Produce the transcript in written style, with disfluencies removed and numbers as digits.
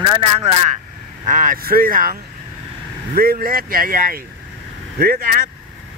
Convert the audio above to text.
Nên ăn là suy thận, viêm loét dạ dày, huyết áp.